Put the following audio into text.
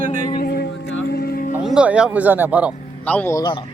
ನಮ್ದು ಹಯಾಬುಸಾನೆ, ಬರೋ ನಾವು ಹೋಗೋಣ.